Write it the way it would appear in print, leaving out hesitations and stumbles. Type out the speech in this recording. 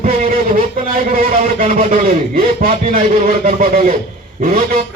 ఈ రోజు ఒక్క నాయకుడు కూడా ఎవరు కనపడడం లేదు, ఏ పార్టీ నాయకుడు కూడా కనపడడం లేదు. ఈ రోజు.